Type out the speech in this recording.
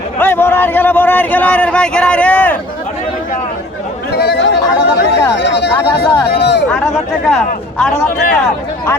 ওই বড় আর গেল, বড় আর গেল, আরে ভাই গেল রে। 8,000 টাকা, 8,000, 8,000 টাকা, 8,000 টাকা।